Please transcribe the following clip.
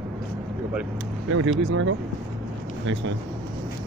Here you go, buddy. Can I have two, please, Marco? Thanks, man.